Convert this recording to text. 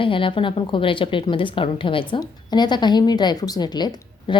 ह्याला पण आपण खोबऱ्याच्या प्लेटमध्येच काढून ठेवायचं. आणि आता काही मी ड्रायफ्रूट्स घेतलेत.